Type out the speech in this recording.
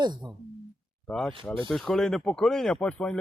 Wezmą. Tak, ale to już kolejne pokolenia, patrz pan, ile.